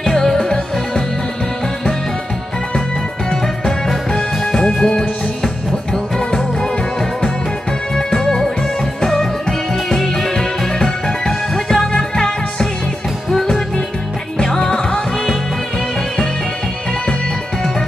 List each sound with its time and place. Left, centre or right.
0.0 s music: centre
3.3 s music: centre
7.9 s music: centre